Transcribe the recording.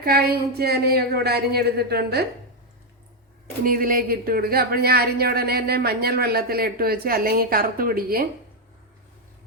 കായും ചേനയും ഒക്കെ ഇവിടെ അരിഞ്ഞെടുത്തിട്ടുണ്ട്. ഇനി ഇതിലേക്ക് ഇട്ട് കൊടുക്കുക. അപ്പോൾ ഞാൻ അരിഞ്ഞ ഉടനെ തന്നെ മഞ്ഞൾ വെള്ളത്തിൽ ഇട്ട് വെച്ച്, അല്ലെങ്കിൽ കറുത്ത് പിടിക്കും.